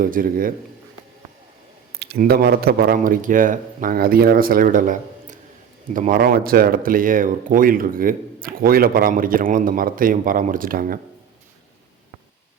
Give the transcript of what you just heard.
வச்சுருக்கு. இந்த மரத்தை பராமரிக்க நாங்கள் அதிக நேரம் செலவிடலை. இந்த மரம் வச்ச இடத்துலையே ஒரு கோயில் இருக்குது. கோயிலை பராமரிக்கிறவங்களும் இந்த மரத்தையும் பராமரிச்சிட்டாங்க.